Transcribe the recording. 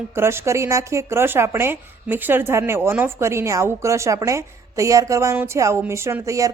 Crush કરી નાખીએ. Crush આપણે મિક્સર જારને ઓન ઓફ કરીને આવું ક્રશ આપણે તૈયાર કરવાનું છે. આવું મિશ્રણ તૈયાર.